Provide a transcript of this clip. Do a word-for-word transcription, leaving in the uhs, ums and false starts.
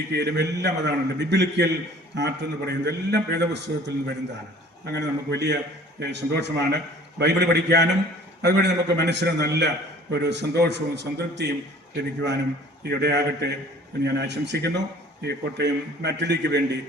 അമേരിക്കയിലും എല്ലാം അതാണല്ലോ ബിബ്ലിക്കൽ ആർട്ട് എന്ന് പറയുന്നത്. എല്ലാം വേദപുസ്തകത്തിൽ നിന്ന് വരുന്നതാണ്. അങ്ങനെ നമുക്ക് വലിയ ഏഹ്, സന്തോഷമാണ് ബൈബിൾ പഠിക്കാനും അതുവഴി നമുക്ക് മനസ്സിന് നല്ല ഒരു സന്തോഷവും സംതൃപ്തിയും ലഭിക്കുവാനും ഇടയാകട്ടെ എന്ന് ഞാൻ ആശംസിക്കുന്നു. ഈ കോട്ടയം മാറ്റൊലിക്ക് വേണ്ടി.